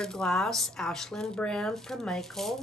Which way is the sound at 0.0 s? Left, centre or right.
Centre.